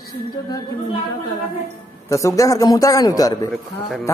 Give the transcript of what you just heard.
तो सुखदेव घर के मुहटा का नहीं उतारबे।